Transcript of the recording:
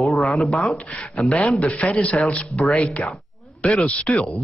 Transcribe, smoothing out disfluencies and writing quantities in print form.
All round about, and then the fatty cells break up. Better still,